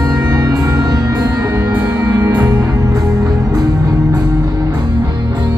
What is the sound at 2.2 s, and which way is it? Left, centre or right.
Music, right.